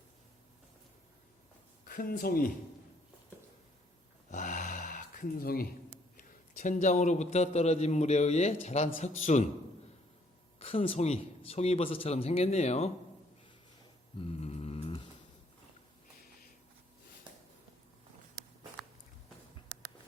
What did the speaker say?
큰 송이. 아, 큰 송이. 천장으로부터 떨어진 물에 의해 자란 석순. 큰 송이, 송이버섯처럼 생겼네요.